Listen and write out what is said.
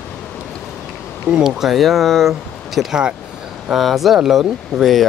Một cái thiệt hại rất là lớn về.